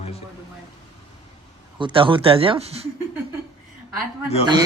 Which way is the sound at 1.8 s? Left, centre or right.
Centre.